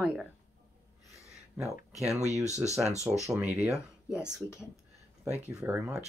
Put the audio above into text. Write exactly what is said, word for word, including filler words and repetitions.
Now, can we use this on social media? Yes, we can. Thank you very much.